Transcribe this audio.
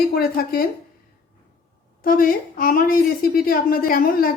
করে থাকেন। তবে আমার এই রেসিপিটি আপনাদের কেমন লাগে?